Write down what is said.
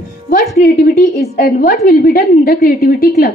What creativity is and what will be done in the Creativity Club.